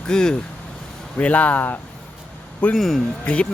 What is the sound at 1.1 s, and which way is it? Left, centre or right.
Speech, left.